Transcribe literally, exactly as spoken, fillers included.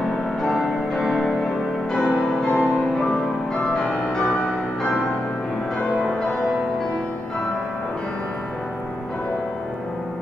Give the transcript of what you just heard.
(no speech)